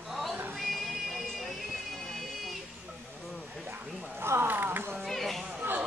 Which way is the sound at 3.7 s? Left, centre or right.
Right.